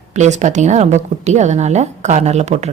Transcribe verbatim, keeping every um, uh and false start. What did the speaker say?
Place பார்த்தீங்கன்னா ரொம்ப குட்டி, அதனால் கார்னரில் போட்டிருக்கேன்.